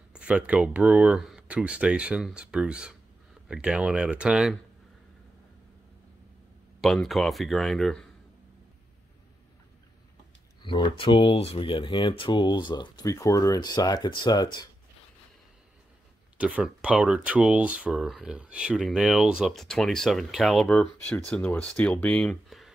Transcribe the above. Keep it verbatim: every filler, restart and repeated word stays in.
Fetco brewer, two stations, brews a gallon at a time. Bunn coffee grinder. More tools, we got hand tools, a three-quarter inch socket set, different powder tools for shooting nails up to twenty-seven caliber, shoots into a steel beam.